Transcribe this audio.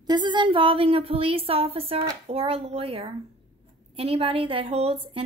This is involving a police officer or a lawyer. Anybody that holds an